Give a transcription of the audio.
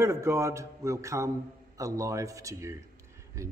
Word of God will come alive to you. And